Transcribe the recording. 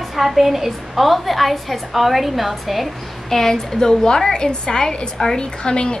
What's happened is all the ice has already melted and the water inside is already coming